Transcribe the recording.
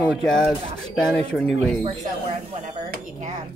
Jazz, Spanish, or New Age. Works out whenever you can.